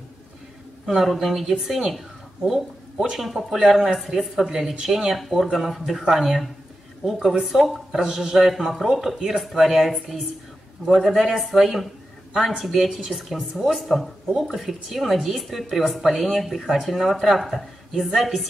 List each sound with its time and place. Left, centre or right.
0.8 s speech: centre